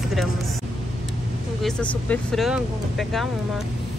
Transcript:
Gramas. Linguiça super frango, vou pegar uma.